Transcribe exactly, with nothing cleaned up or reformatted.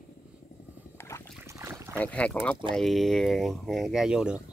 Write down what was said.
Hai, hai con ốc này ra vô được.